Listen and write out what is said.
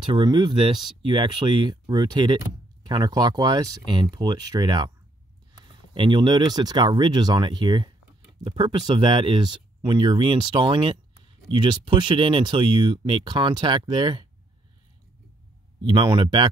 To remove this, you actually rotate it counterclockwise and pull it straight out. And you'll notice it's got ridges on it here. The purpose of that is when you're reinstalling it, you just push it in until you make contact there. You might want to back